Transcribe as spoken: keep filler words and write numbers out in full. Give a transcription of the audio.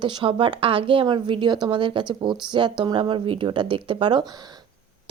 সবার আগে আমার ভিডিও তোমাদের কাছে পৌঁছে যায় আর তোমরা আমার ভিডিওটা দেখতে পারো।